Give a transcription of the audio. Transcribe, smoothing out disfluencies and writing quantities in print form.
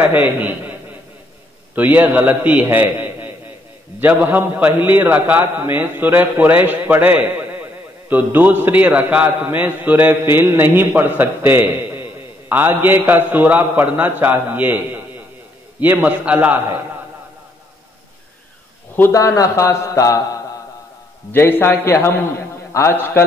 रहे हैं तो यह गलती है। जब हम पहली रकात में सूरह कुरैश पढ़े तो दूसरी रकात में सूरह फील नहीं पढ़ सकते, आगे का सूरा पढ़ना चाहिए। ये मसला है। खुदा न खास्ता, जैसा कि हम आजकल।